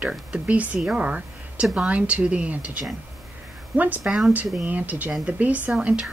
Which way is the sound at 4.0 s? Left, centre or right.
Centre.